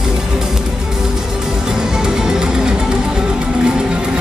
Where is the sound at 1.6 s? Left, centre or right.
Centre.